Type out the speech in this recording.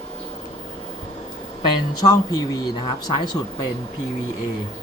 เป็นช่อง PV นะครับ ซ้ายสุดเป็น PVA.